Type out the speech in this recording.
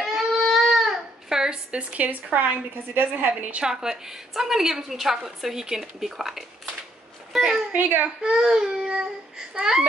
First, this kid is crying because he doesn't have any chocolate, so I'm going to give him some chocolate so he can be quiet. Okay, here you go.